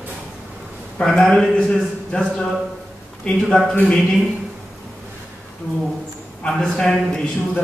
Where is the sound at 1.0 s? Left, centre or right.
Centre.